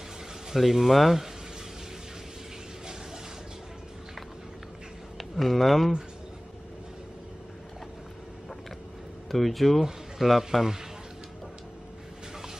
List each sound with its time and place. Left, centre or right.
0.6 s speech: centre
5.1 s speech: centre
9.3 s speech: centre